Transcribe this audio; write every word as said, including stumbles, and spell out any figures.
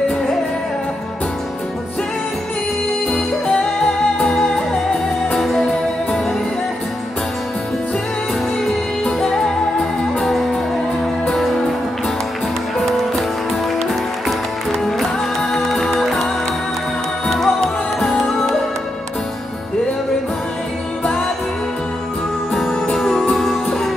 Take me there. Take me there. I wanna know everything about you.